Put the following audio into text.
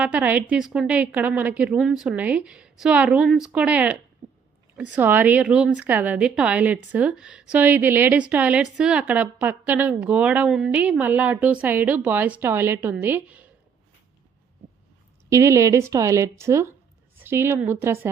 తర్వాత రైట్ తీసుకుంటే ఇక్కడ మనకి రూమ్స్ ఉన్నాయి. సో ఆ రూమ్స్ కూడా, సారీ రూమ్స్ కాదు అది టాయిలెట్స్. సో ఇది లేడీస్ టాయిలెట్స్. అక్కడ పక్కన గోడ ఉండి మళ్ళీ అటు side boys toilet ఉంది. ఇది లేడీస్ టాయిలెట్స్, స్త్రీల మూత్రశాల.